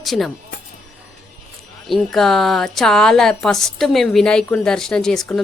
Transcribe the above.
వచ్చినాం. ఇంకా చాలా ఫస్ట్ మేము వినాయకుని దర్శనం చేసుకున్నాం.